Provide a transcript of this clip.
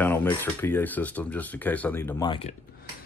Channel mixer PA system just in case I need to mic it.